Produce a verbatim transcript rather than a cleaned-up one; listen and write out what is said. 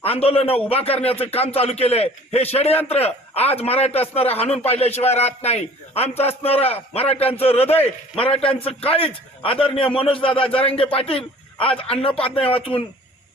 आंदोलन उभा करण्याचं काम चालू केलंय. हे षडयंत्र आज मराठा असणारा हाणून पाहिल्याशिवाय राहत नाही. आमचं असणारा मराठ्यांचं हृदय, मराठ्यांचं काळीज आदरणीय मनोजदादा जरांगे पाटील आज अन्न पाण्या वाचून.